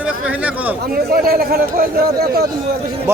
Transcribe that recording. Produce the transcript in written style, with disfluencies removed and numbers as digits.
আপনি কয়টা লেখানো কই যে এত।